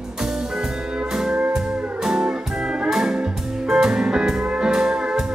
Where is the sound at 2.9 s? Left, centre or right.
Centre.